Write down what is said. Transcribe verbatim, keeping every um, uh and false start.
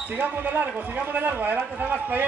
Sigamos de largo, sigamos de largo. Adelante están las playeras.